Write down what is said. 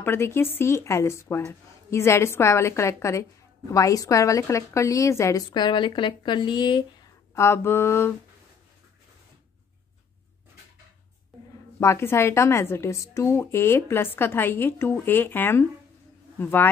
पर देखिए CL square, ये जेड स्क्वायर वाले कलेक्ट करे, वाई स्क्वायर वाले कलेक्ट कर लिए, जेड स्क्वायर वाले कलेक्ट कर लिए। अब बाकी सारे term as it is, 2a plus का था ये 2am y।